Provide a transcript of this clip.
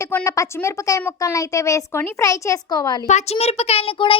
పెట్టుకున్న పచ్చిమిరపకాయ ముక్కలను అయితే వేసుకొని ఫ్రై చేసుకోవాలి. పచ్చిమిరపకాయలను కూడా.